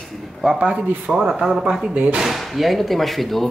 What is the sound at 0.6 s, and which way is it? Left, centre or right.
Speech, right.